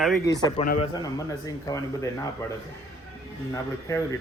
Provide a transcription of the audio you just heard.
આવી ગઈ છે, પણ હવે છે ને મને સિંગ ખાવાની બધે ના પાડે છે અને આપણી ફેવરિટ.